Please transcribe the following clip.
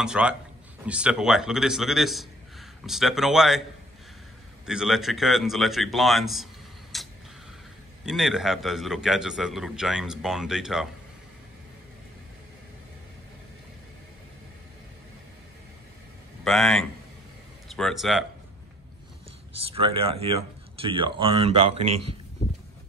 Right? You step away. Look at this, look at this. I'm stepping away. These electric curtains, electric blinds. You need to have those little gadgets, that little James Bond detail. Bang. That's where it's at. Straight out here to your own balcony.